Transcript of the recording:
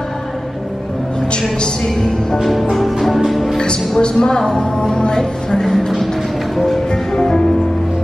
Tracy, 'cause he was my only friend.